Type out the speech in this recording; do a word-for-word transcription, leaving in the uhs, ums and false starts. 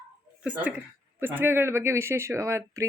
ಪುಸ್ತಕ ಪುಸ್ತಕಗಳ ಬಗ್ಗೆ ವಿಶೇಷವಾದ ಪ್ರೀತಿ.